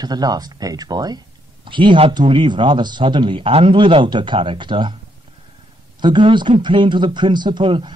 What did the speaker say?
To the last pageboy. He had to leave rather suddenly and without a character. The girls complained to the principal,